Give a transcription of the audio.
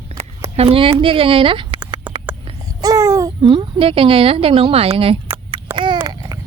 ทำยังไง เรียกยังไงนะ หืมเรียกยังไงนะ เรียกน้องหมายังไง